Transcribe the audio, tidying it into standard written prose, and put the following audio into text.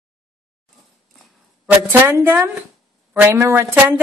Rotundum, foramen rotundum.